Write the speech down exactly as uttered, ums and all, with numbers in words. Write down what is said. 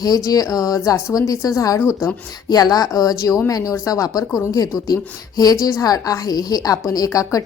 हे जे जास्वंदीचं झाड होतं याला जिओ मॅन्युअरचा वापर करून घेत होती. हे जे झाड आहे हे आपण एका कट.